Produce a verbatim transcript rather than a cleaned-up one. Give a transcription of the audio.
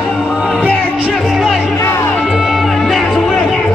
Bad trips like Nazareth.